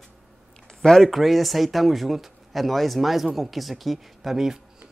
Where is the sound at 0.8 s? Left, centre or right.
Centre.